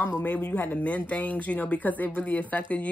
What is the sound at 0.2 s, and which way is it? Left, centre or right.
Speech, left.